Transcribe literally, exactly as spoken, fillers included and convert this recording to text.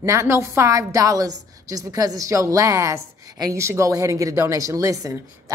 Not no five dollars just because it's your last and you should go ahead and get a donation. Listen,